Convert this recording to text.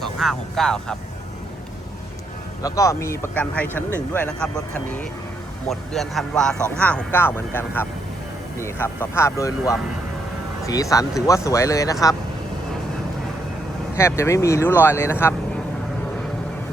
2569 ครับ แล้วก็มีประกันภัยชั้นหนึ่งด้วยนะครับ รถคันนี้หมดเดือนธันวา 2569 เหมือนกันครับ นี่ครับ สภาพโดยรวมสีสันถือว่าสวยเลยนะครับ แทบจะไม่มีริ้วรอยเลยนะครับ